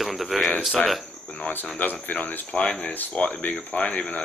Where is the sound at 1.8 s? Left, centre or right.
Left.